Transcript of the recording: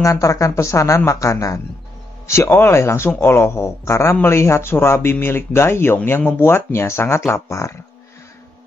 Mengantarkan pesanan makanan. Si Oleh langsung olohok karena melihat surabi milik Gayong yang membuatnya sangat lapar.